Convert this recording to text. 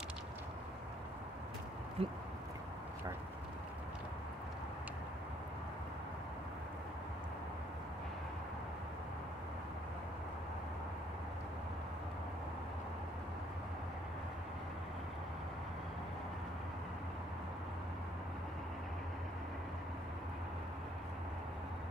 Sorry.